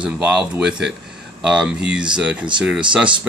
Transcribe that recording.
Involved with it. He's considered a suspect.